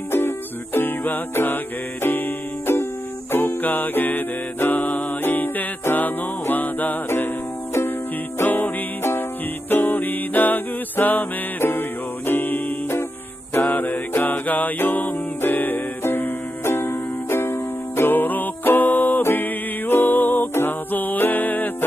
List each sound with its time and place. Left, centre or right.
0.7 s music: left
8.4 s music: left